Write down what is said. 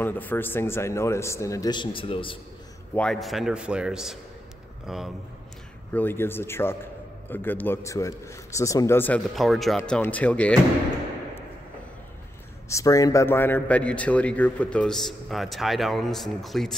One of the first things I noticed, in addition to those wide fender flares, really gives the truck a good look to it. So this one does have the power drop down tailgate. Spray and bedliner, bed utility group with those tie downs and cleats.